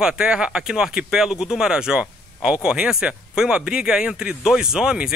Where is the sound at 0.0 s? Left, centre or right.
Centre.